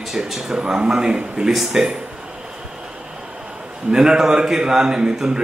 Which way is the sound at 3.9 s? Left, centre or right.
Centre.